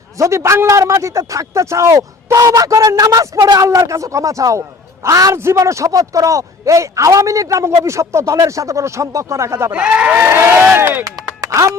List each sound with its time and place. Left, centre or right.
0.2 s a man's voice: right
3.7 s a man's voice: right
9.7 s speech: centre
10.2 s speech: right
11.0 s music: right